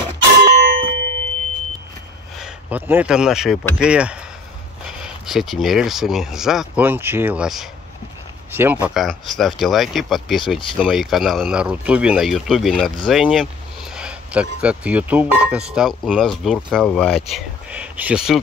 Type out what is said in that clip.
Вот на этом наша эпопея с этими рельсами закончилась. Всем пока. Ставьте лайки, подписывайтесь на мои каналы на Рутубе, на Ютубе, на Дзене, так как Ютубушка стал у нас дурковать. Все ссылки.